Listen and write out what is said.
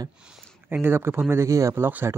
And आपके phone में देखिए app lock set.